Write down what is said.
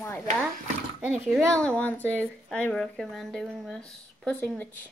Like that. And if you really want to, I recommend doing this, putting the